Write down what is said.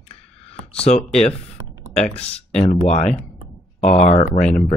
So if x and y are random